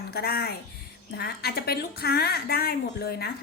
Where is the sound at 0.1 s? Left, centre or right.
Left.